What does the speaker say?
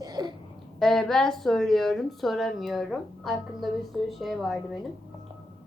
Ben soruyorum, soramıyorum. Aklımda bir sürü şey vardı benim.